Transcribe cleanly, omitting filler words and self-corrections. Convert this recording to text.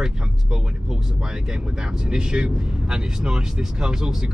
Very comfortable when it pulls away again without an issue, and it's nice. This car's also